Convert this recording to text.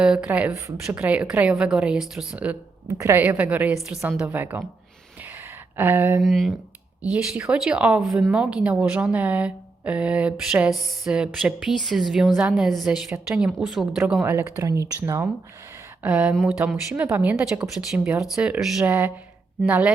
Przy Krajowego Rejestru Sądowego. Jeśli chodzi o wymogi nałożone przez przepisy związane ze świadczeniem usług drogą elektroniczną, to musimy pamiętać jako przedsiębiorcy, że należy